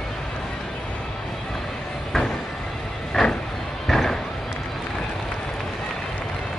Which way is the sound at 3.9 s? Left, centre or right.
Centre.